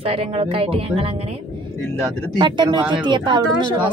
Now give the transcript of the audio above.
കാര്യങ്ങളൊക്കെ ആയിട്ട് ഞങ്ങളങ്ങനെ പട്ടമ്പലത്തെത്തിയപ്പോൾ അവിടുന്ന്.